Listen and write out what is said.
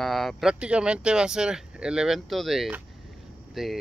Prácticamente va a ser el evento de